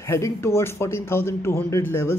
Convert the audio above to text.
Heading towards 14,200 levels.